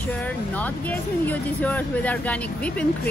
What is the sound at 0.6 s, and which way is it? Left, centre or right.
Speech, centre.